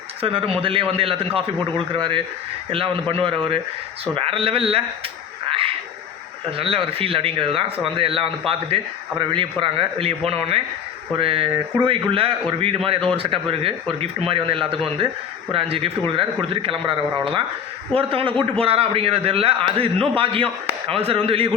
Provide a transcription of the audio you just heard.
So இந்த வாட்டி முதல்ல வந்து எல்லாத்துக்கும் காஃபி போட்டு கொடுக்குறாரு, எல்லாம் வந்து பண்ணுவார் அவர். ஸோ வேறு லெவலில் நல்ல ஒரு ஃபீல் அப்படிங்கிறது தான். ஸோ வந்து எல்லாம் வந்து பார்த்துட்டு அப்புறம் வெளியே போகிறாங்க. வெளியே போன உடனே ஒரு குடுவைக்குள்ளே ஒரு வீடு மாதிரி ஏதோ ஒரு செட்டப் இருக்குது. ஒரு கிஃப்ட் மாதிரி வந்து எல்லாத்துக்கும் வந்து ஒரு 5 கிஃப்ட் கொடுக்குறாரு. கொடுத்துட்டு கிளம்புறாரு அவர். அவ்வளோதான். ஒருத்தவங்களை கூட்டு போகிறாரா அப்படிங்கிறது தெரியல. அது இன்னும் பாக்கியம். கமல் சார் வந்து வெளியே.